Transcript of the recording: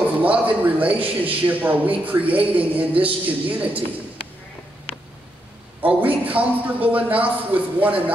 Of love and relationship are we creating in this community? Are we comfortable enough with one another?